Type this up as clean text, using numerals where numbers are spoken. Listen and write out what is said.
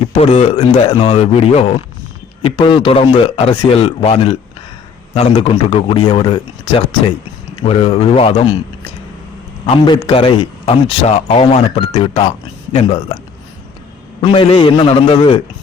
இப்பொழுது இந்த நமது வீடியோ இப்பொழுது தொடர்ந்து அரசியல் வானில் நடந்து கொண்டிருக்கக்கூடிய ஒரு சர்ச்சை, ஒரு விவாதம், அம்பேத்கரை அமித்ஷா அவமானப்படுத்திவிட்டார் என்பதுதான். உண்மையிலே என்ன நடந்தது?